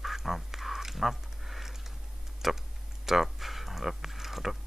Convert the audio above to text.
Schnapp, schnapp. Top, top, top, top.